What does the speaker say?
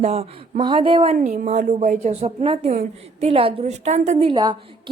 महादेवांनी मालुबाईच्या स्वप्नात येऊन तिला दृष्टांत दिला.